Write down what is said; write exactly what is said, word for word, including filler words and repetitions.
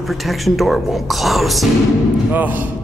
Protection door won't close. Oh.